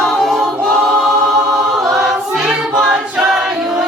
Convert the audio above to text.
У Бога всі вбачають.